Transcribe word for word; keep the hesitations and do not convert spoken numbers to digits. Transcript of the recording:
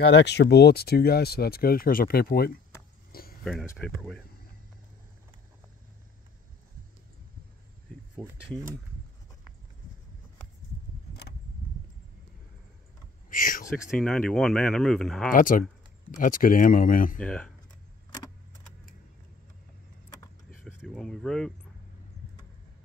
Got extra bullets too, guys, so that's good. Here's our paperweight. Very nice paperweight. eight fourteen. sixteen ninety-one, man, they're moving hot. That's a that's good ammo, man. Yeah. eight fifty-one we wrote.